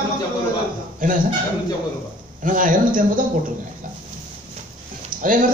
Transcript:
என்ன சார்? என்ன 250 தான் போட்டிருக்கேன். அதே மாதிரி.